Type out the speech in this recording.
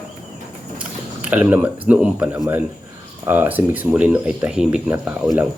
Alam naman, noon pa naman, si Mygz Molino ay tahimik na tao lang.